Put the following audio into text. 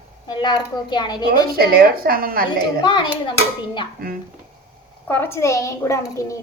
എല്ലാവർക്കും ഒക്കെ ആണെങ്കിലും. ഓട്സ് അല്ലേ? ഓട്സ് ആകുമ്പോൾ നല്ല ഇത് ചുമ്മാ ആണെങ്കിലും നമുക്ക് തിന്നാം. കുറച്ച് തേങ്ങയും കൂടെ നമുക്കിനി.